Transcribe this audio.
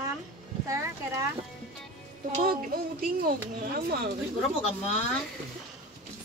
Ma'am, sir, kera. Tubag, di mo tingog. Amang. Uy, mura mo ka, ma'am.